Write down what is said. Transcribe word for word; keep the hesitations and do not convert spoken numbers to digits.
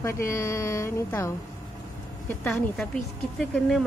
Pada ni tau, getah ni, tapi kita kena.